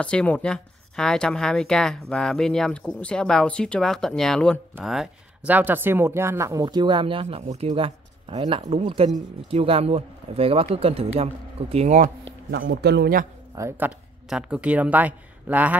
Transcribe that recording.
C1 nhá, 220k và bên em cũng sẽ bao ship cho bác tận nhà luôn. Đấy, dao chặt C1 nhá, nặng 1 kg nhá, nặng 1 kg. Đấy, nặng đúng 1 cân kg luôn. Về các bác cứ cân thử cho em, cực kỳ ngon, nặng 1 cân luôn nhá. Đấy, cắt chặt cực kỳ đầm tay là.